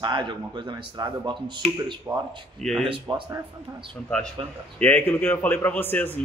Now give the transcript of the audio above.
De alguma coisa na estrada, eu boto um Super Sport e aí, a resposta é fantástica. Fantástico, fantástico. E é aquilo que eu falei pra vocês,